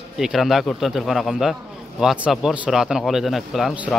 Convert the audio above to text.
Ekranda ko'rgan telefon raqamida WhatsApp bor, suratini xohlagan aka.